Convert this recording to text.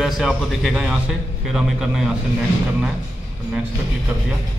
ऐसे आपको दिखेगा यहाँ से। फिर हमें करना है यहाँ से नेक्स्ट करना है, तो नेक्स्ट पे क्लिक कर दिया।